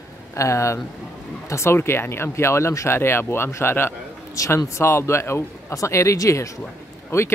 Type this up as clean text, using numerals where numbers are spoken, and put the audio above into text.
تەسەور کە یعنی ئەم پیاوە لەم شارەیە بوو، ئەم شارە چەند ساڵ دوای ئەو ئەسڵەن ئێرەی جێهێشتووە. ئەوەی کە.